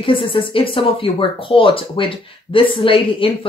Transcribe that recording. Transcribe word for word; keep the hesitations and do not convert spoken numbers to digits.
Because it's as if some of you were caught with this lady.